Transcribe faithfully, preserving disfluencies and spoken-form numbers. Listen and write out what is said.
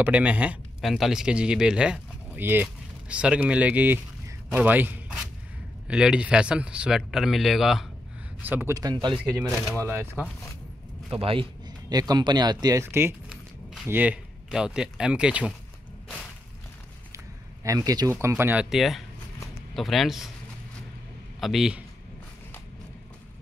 कपड़े में है, पैंतालीस के जी की बेल है। ये सर्ग मिलेगी और भाई ladies fashion sweater मिलेगा, सब कुछ पैंतालीस के जी में रहने वाला है इसका। तो भाई एक कंपनी आती है इसकी, ये क्या होती है, एम के छू, एम के छू कंपनी आती है। तो फ्रेंड्स अभी।